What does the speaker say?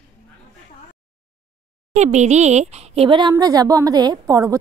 বেরিয়ে এবারে আমরা যাব আমাদের পরবর্তী।